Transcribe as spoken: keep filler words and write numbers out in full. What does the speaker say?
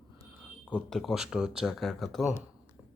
করতে কষ্ট হচ্ছে একা একা তো।